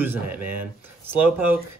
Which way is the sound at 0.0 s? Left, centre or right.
Centre.